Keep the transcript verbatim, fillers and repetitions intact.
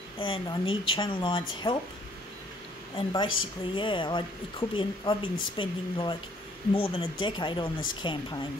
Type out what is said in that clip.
And I need Channel nine's help. And basically, yeah, I, it could be, an, I've been spending like more than a decade on this campaign.